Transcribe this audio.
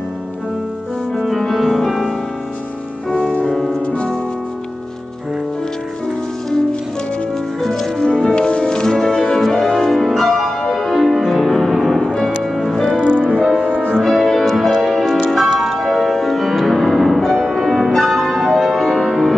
(no speech)